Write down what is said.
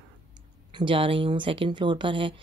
जा रही हूँ। सेकंड फ्लोर पर है।